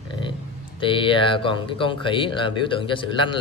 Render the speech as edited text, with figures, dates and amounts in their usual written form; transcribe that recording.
Đấy. Thì còn cái con khỉ là biểu tượng cho sự lanh.